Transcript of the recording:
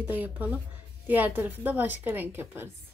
Da yapalım. Diğer tarafı da başka renk yaparız.